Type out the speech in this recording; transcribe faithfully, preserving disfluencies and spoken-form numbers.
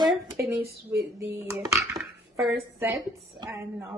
We're finished with the first set, and now.